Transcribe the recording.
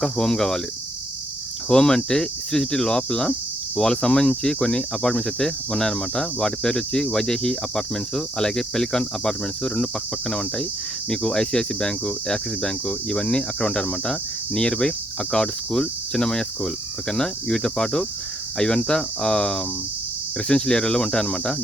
ఒక హోమ్ కావాలి. హోమ్ అంటే శ్రీ సిటీ లోపల వాళ్ళకి సంబంధించి కొన్ని అపార్ట్మెంట్స్ అయితే ఉన్నాయన్నమాట. వాటి పేరు వచ్చి వైదేహి అపార్ట్మెంట్స్, అలాగే పెలికాన్ అపార్ట్మెంట్స్, రెండు పక్క పక్కనే ఉంటాయి. మీకు ICICI bank, axis bank ఇవన్నీ అక్కడ ఉంటాయన్నమాట. Near by Accord school, Chinnammayya school, ఓకేనా. వీటితో పాటు అవంతా రెసిడెన్షియల్ ఏరియాలో ఉంటాయన్నమాట.